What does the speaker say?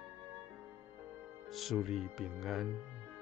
赐你平安。